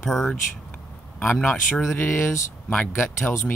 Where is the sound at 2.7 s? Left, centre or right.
Left.